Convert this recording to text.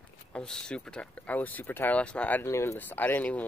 I'm super tired. I was super tired last night. I didn't even.